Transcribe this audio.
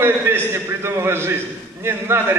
Песни придумала жизнь. Не надо.